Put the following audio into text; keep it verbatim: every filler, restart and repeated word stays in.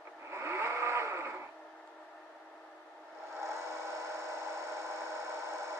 (no speech)